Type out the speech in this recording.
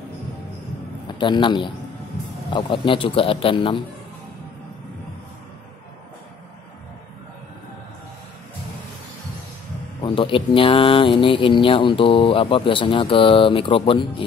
Ada 6 ya. Outnya juga ada 6. Untuk in-nya, ini in-nya untuk apa biasanya ke mikrofon.